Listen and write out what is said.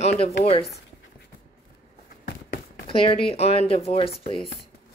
On divorce. Clarity on divorce, please.